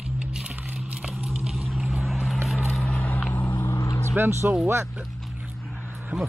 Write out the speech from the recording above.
It's been so wet that I'm